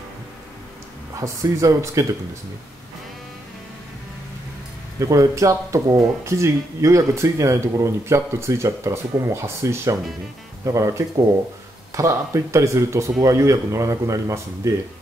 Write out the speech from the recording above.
撥水剤をつけておくんですね。でこれピャッとこう生地釉薬ついてないところにピャッとついちゃったら、そこも撥水しちゃうんでね。だから結構タラーっといったりすると、そこが釉薬乗らなくなりますんで。